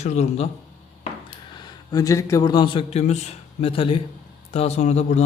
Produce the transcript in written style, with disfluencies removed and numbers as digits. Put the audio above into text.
Durumda. Öncelikle buradan söktüğümüz metali, daha sonra da buradan